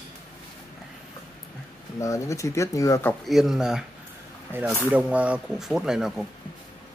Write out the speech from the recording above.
Là những cái chi tiết như cọc yên hay là ghi đông của Ford này là của.